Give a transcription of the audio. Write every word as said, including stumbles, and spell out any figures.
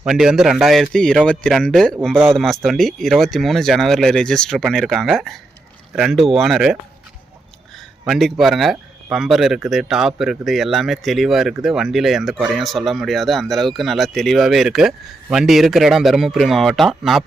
வண்டி வந்து ரெண்டாயிரத்தி இருபத்தி ரெண்டு ஒன்பதாவது மாதத்து வண்டி, இருபத்தி மூணு ஜனவரியில் ரெஜிஸ்டர் பண்ணியிருக்காங்க. ரெண்டு ஓனரு. வண்டிக்கு பாருங்கள், பம்பர் இருக்குது, டாப் இருக்குது, எல்லாமே தெளிவாக இருக்குது. வண்டியில் எந்த குறையும் சொல்ல முடியாது, அந்தளவுக்கு நல்லா தெளிவாகவே இருக்குது. வண்டி இருக்கிற இடம் தருமபுரி மாவட்டம். நாற்பத்தி.